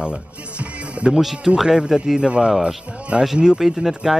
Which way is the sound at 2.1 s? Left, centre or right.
Right.